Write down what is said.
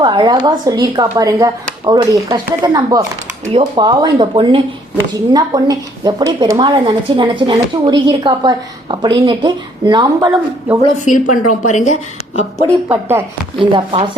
அழகாக சொல்லியிருக்கா பாருங்க. அவளுடைய கஷ்டத்தை நம்ம ஐயோ பாவம் இந்த பொண்ணு, இந்த சின்ன பொண்ணு எப்படி பெருமாளை நினச்சி நினச்சி நினச்சி உருகியிருக்கா பார் அப்படின்னுட்டு நம்மளும் எவ்வளோ ஃபீல் பண்ணுறோம் பாருங்க. அப்படிப்பட்ட இந்த பாச.